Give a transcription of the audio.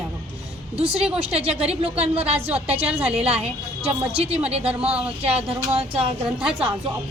दुसरी गोष्ट, ज्या गरीब लोकांवर आज जो अत्याचार झालेला आहे, ज्या मस्जिदीमध्ये धर्माचा ग्रंथाचा जो.